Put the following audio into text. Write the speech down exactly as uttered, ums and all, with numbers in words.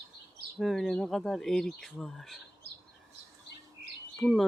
Böyle ne kadar erik var. Bunlar.